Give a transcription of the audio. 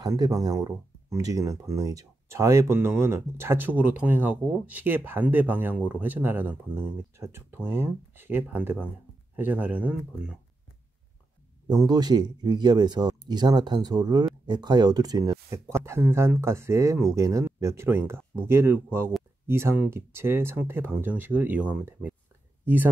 반대 방향으로 움직이는 본능이죠. 좌회 본능은 좌측으로 통행하고 시계 반대 방향으로 회전하려는 본능입니다. 좌측 통행, 시계 반대 방향 회전하려는 본능. 0도씨 1기압에서 이산화탄소를 액화에 얻을 수 있는 액화탄산가스의 무게는 몇 킬로인가? 무게를 구하고 이상기체 상태 방정식을 이용하면 됩니다.